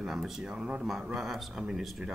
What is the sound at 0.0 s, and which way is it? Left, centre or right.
Speech, centre.